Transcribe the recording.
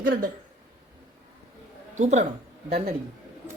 എങ്ങനെയുണ്ട്? സൂപ്പറാണോ? ഡണ്ണടിക്കും.